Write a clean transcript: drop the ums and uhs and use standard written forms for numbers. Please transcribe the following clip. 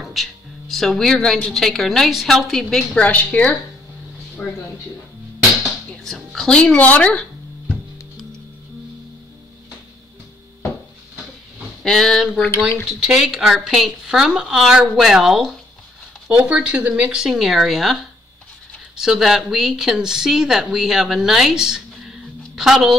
So we are going to take our nice healthy big brush here. We're going to get some clean water. And we're going to take our paint from our well over to the mixing area so that we can see that we have a nice puddle.